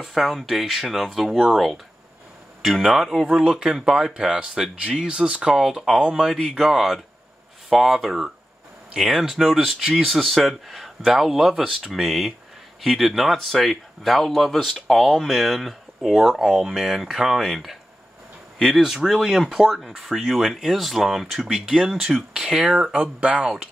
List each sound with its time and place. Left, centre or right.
0.0 s speech: centre
22.9 s speech: right
23.4 s speech: centre